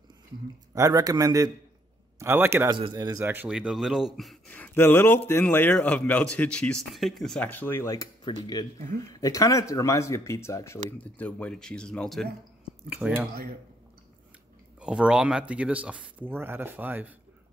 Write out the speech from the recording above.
I'd recommend it. I like it as it is actually. The little thin layer of melted cheese stick is actually like pretty good. It kind of reminds me of pizza actually, the way the cheese is melted. Yeah. So yeah. I like it. Overall, I'm at to give this a 4 out of 5.